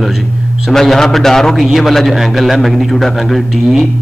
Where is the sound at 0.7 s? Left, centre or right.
Centre.